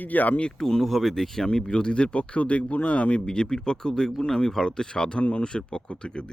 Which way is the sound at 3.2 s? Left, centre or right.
Left.